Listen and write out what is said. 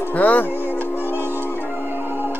Huh?